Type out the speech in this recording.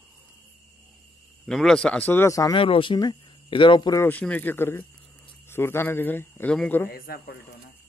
निमला असदुल्ला सामने रोशनी में, इधर आओ पूरे रोशनी में एक एक करके। सूरता नहीं दिख रही, इधर मुंह करो। ऐसा पलटो ना।